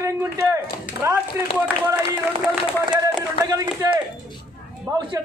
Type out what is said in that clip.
ఉంటే రాత్రి పూట కూడా ఈ 2 రోజుల పాటు మీరు ఉండగలిగితే భవిష్యత్.